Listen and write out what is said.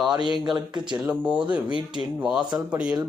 காரியங்களுக்கு செல்லும்போது வீட்டின் வாசல்படியில்.